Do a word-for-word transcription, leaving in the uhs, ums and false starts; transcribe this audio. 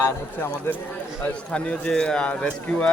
আর হচ্ছে আমাদের স্থানীয় যে রেস্কিউ।